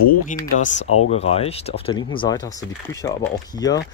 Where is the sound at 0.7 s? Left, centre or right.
Left.